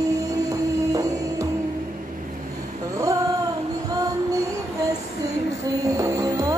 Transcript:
רוני רוני ושמחי.